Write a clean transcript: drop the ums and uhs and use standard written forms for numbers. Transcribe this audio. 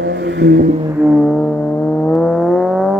(no speech)